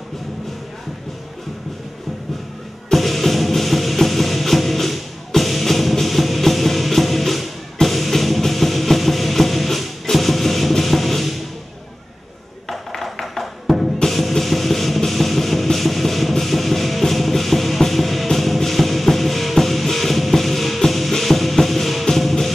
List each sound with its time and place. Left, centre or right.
2.9 s music: centre
12.6 s music: centre